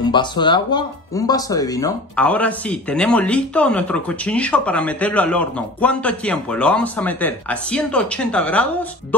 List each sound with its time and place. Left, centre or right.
0.0 s speech: centre